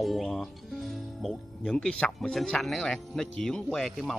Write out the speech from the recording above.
Những cái sọc mà xanh xanh đấy các bạn, nó chuyển qua cái màu.